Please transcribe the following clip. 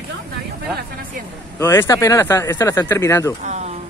No, esta apenas la están terminando. Ah.